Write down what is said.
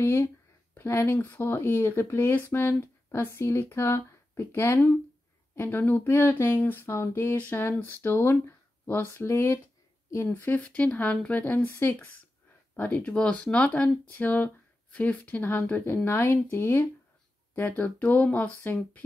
Planning for a replacement basilica began, and a new building's foundation stone was laid in 1506, but it was not until 1590 that the dome of St.